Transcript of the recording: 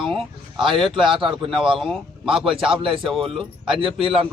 ఆ ఏట్లో ఆట ఆడుకునే వాళ్ళము, మాకు వాళ్ళు చేపలు వేసేవాళ్ళు అని చెప్పి వీళ్ళు.